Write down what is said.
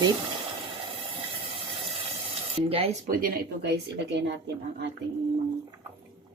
And guys, pwede na ito guys. Ilagay natin ang ating mga